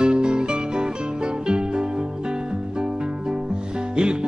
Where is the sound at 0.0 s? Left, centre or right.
Right.